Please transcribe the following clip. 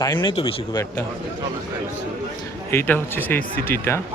Time নেই তো বেশি খুব একটা। এইটা হচ্ছে সেই সিটিটা।